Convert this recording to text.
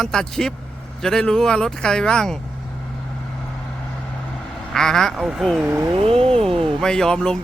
ตัดคลิปจะได้รู้ว่ารถใครบ้าง อ่าฮะ โอ้โห ไม่ยอมลง